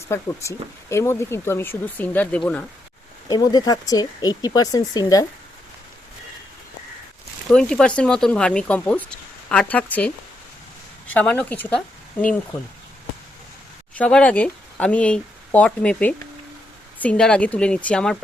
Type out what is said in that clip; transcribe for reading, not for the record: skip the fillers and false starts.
Transfer করছি। এর মধ্যে কিন্তু আমি শুধু সিন্ডার দেব না, এর মধ্যে থাকছে 80% সিন্ডার, 20% মতন ভার্মি কম্পোস্ট, আর থাকছে সামান্য কিছুটা নিমখোল। সবার আগে আমি এই পট মেপে সিন্ডার আগে তুলে নিচ্ছি। আমার।